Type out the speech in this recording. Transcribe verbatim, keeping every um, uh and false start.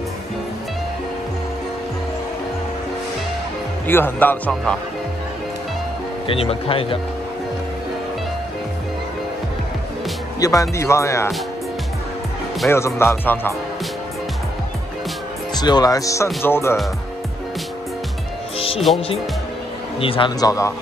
一个很大的商场，给你们看一下。一般地方呀，没有这么大的商场，只有来嵊州的市中心，你才能找到。